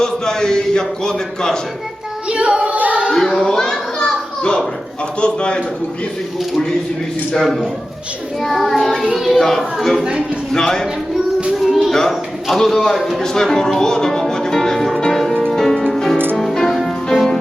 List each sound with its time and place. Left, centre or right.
0.0 s a man's voice: centre
2.3 s singing: right
3.3 s children playing: centre
5.2 s a man's voice: left
8.4 s child singing: centre
9.4 s a man's voice: centre
11.5 s music: centre
11.9 s a man's voice: centre
15.5 s music: centre